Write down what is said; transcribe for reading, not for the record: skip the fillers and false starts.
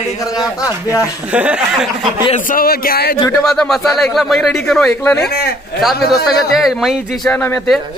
ये सब क्या है, झूठे बात मसाला एकला मैं रेडी करो, एकला नहीं, साथ में दोस्तों में थे, मैं जीशान में थे।